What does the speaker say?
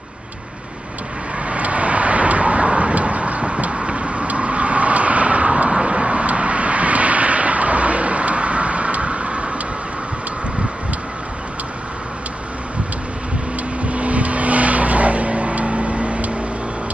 (no speech)